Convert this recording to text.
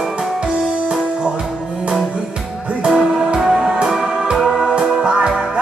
꽃잎은.